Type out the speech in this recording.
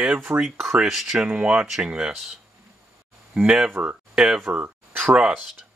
Every Christian watching this, never, ever trust.